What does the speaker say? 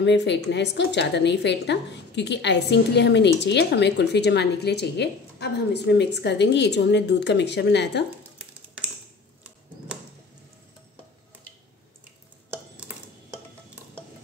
हमें फेंटना है इसको, ज़्यादा नहीं फेंटना क्योंकि आइसिंग के लिए हमें नहीं चाहिए, हमें कुल्फ़ी जमाने के लिए चाहिए। अब हम इसमें मिक्स कर देंगे ये जो हमने दूध का मिक्सचर बनाया था।